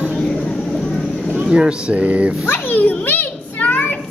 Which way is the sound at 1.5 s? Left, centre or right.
Right.